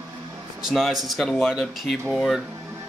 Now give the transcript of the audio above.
It's nice. It's got a light up keyboard.